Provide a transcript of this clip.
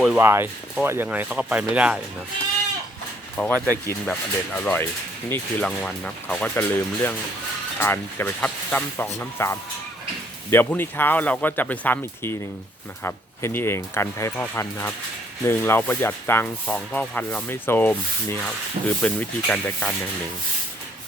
วยวายเพราะว่ายังไงเขาก็ไปไม่ได้นะ เขาก็จะกินแบบอร่อยอร่อย นี่คือรางวัลนะเขาก็จะลืมเรื่องการจะไปทับซ้ำสองซ้ำสาม เดี๋ยวพรุ่งนี้เช้าเราก็จะไปซ้ำอีกทีหนึ่งนะครับแค่นี้เองการใช้พ่อพันธุ์นะครับหนึ่งเราประหยัดตังค์สองพ่อพันธุ์เราไม่โทรมนี่ครับคือเป็นวิธีการจัดการอย่างหนึ่ง